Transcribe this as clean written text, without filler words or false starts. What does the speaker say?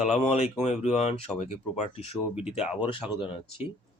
আসসালামু আলাইকুম এভরিওয়ান, সবাইকে প্রপার্টি শো বিডিতে আবারও স্বাগত জানাচ্ছি।